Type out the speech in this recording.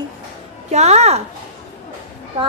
क्या?